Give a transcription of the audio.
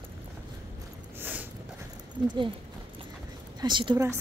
이제 다시 돌아서.